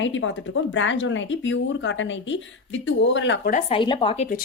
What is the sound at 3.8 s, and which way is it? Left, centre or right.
Speech, centre.